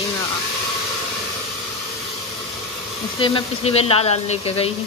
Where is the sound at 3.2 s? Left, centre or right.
Left.